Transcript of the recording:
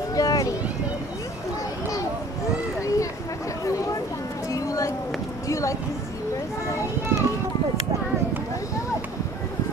Dirty. Do you like the zebras?